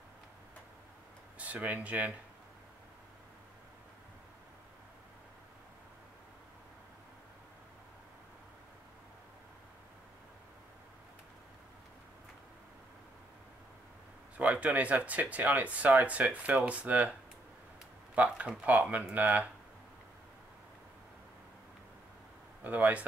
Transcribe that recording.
syringe in. So what I've done is I've tipped it on its side so it fills the back compartment there. Otherwise